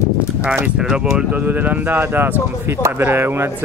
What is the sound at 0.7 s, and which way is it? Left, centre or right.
Speech, centre.